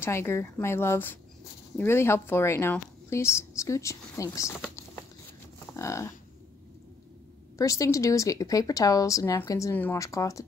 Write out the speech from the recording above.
Tiger, my love. You're really helpful right now. Please, scooch. Thanks. First thing to do is get your paper towels and napkins and washcloth.